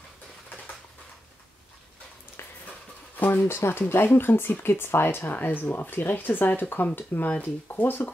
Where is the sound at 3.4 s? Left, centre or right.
Left.